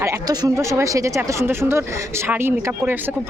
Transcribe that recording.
আর এত সুন্দর সবাই সেজেছে, এত সুন্দর সুন্দর শাড়ি মেকআপ করে এসেছে, খুব।